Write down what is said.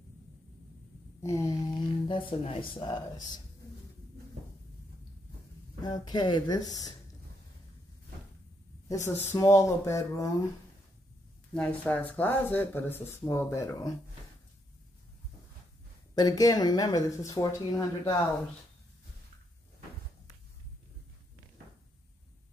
And that's a nice size. Okay, this is a smaller bedroom. Nice size closet, but it's a small bedroom. But again, remember, this is $1,400.